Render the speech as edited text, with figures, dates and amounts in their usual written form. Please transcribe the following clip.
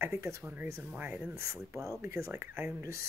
I think that's one reason why I didn't sleep well, because like I am just